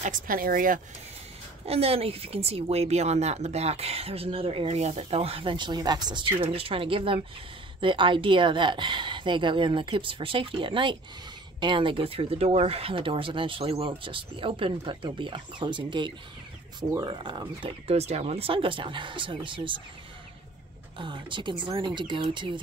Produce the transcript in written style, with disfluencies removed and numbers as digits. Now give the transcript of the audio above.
XPen area. And then if you can see way beyond that in the back, there's another area that they'll eventually have access to. I'm just trying to give them the idea that they go in the coops for safety at night and they go through the door, and the doors eventually will just be open, but there'll be a closing gate for that goes down when the sun goes down. So this is chickens learning to go to